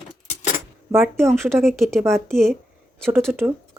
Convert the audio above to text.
বাড়তি অংশটাকে কেটে বাদ দিয়ে ছোট ছোট।